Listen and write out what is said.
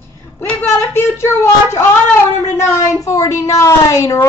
We've got a Future Watch auto number 949,